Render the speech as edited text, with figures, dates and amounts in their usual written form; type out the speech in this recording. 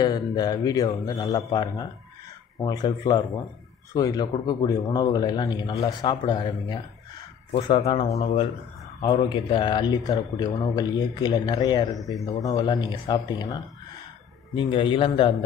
இந்த வீடியோவை வந்து நல்லா பாருங்கள், உங்களுக்கு ஹெல்ப்ஃபுல்லாக இருக்கும். ஸோ இதில் கொடுக்கக்கூடிய உணவுகளை எல்லாம் நீங்கள் நல்லா சாப்பிட ஆரம்பிங்க. போஷாக்கான உணவுகள், ஆரோக்கியத்தை அள்ளித்தரக்கூடிய உணவுகள் இயற்கையில் நிறையா இருக்குது. இந்த உணவெல்லாம் நீங்கள் சாப்பிட்டீங்கன்னா நீங்கள் இழந்த அந்த